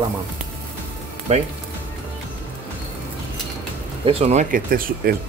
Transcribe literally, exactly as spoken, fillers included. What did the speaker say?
La mano. ¿Ven? Eso no es que esté